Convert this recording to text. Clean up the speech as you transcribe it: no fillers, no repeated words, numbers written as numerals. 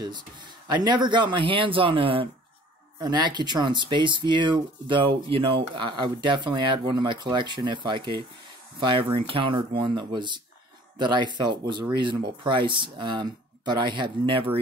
I never got my hands on an Accutron Spaceview, though, you know, I would definitely add one to my collection if I could, if I ever encountered one that I felt was a reasonable price. But I have never